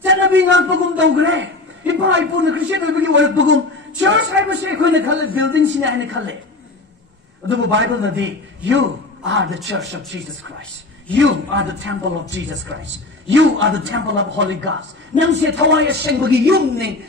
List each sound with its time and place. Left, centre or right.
0.0 s a sound: right
0.4 s a man's voice: right
7.4 s a man's voice: right
10.1 s a man's voice: right